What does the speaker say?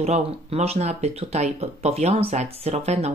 Którą można by tutaj powiązać z Roweną.